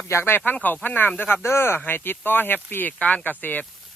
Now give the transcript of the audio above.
อยากได้พันธุ์เขาพันธุ์น้ำเด้อครับเด้อให้ติดต่อแฮปปี้การเกษตร